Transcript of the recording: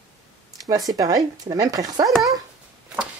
Bah, c'est pareil, c'est la même personne, hein.